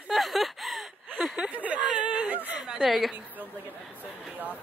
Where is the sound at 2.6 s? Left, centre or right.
Centre.